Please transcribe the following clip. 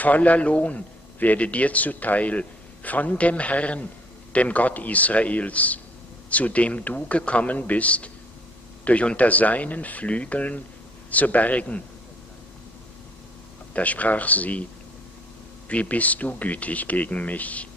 Voller Lohn werde dir zuteil von dem Herrn, dem Gott Israels, zu dem du gekommen bist, durch unter seinen Flügeln zu bergen. Da sprach sie: Wie bist du gütig gegen mich?